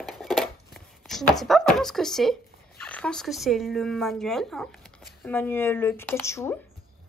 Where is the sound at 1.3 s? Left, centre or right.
Centre.